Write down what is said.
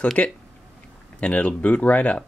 Click it, and it'll boot right up.